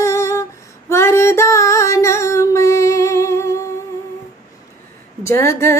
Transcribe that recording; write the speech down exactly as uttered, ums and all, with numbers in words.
वरदान मैं। जग।